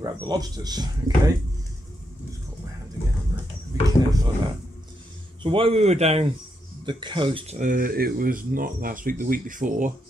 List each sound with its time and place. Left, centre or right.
0.0 s speech: centre
3.3 s a sound: centre
5.4 s a man's voice: right